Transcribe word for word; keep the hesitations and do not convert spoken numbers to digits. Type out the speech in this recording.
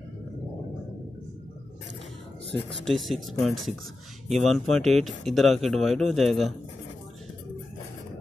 Sixty six point six. ये one point eight इधर आके डिवाइड हो जाएगा।